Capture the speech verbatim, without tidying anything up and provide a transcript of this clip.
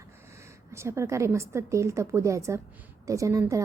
अशा प्रकारे मस्त तेल तपू द्यायचं. त्याच्यानंतर.